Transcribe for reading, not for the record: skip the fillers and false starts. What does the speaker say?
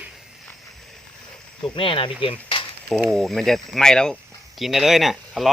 สุกแน่นะพี่เกม โอ้โหมันจะไหม้แล้วกินได้เลยเนี่ยอร่อย